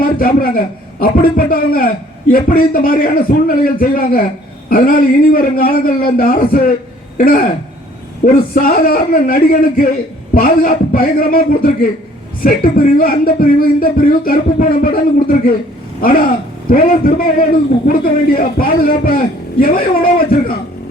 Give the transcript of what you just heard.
மாதிரி சாப்பிடுறாங்க. அப்படிப்பட்டவங்க எப்படி இந்த மாதிரியான சூழ்நிலைகள் செய்வாங்க? அதனால இனி வரும் காலங்களில் இந்த அரசு என்ன ஒரு சாதாரண நடிகனுக்கு பாதுகாப்பு பயங்கரமா கொடுத்துருக்கு. செட்டு பிரிவு, அந்த பிரிவு, இந்த பிரிவு, கருப்பு பணம் படம்னு கொடுத்துருக்கு. ஆனா தோழர் திருமாவளவனுக்கு கொடுக்க வேண்டிய பாதுகாப்பை எவன் எவனோ வச்சிருக்கான்.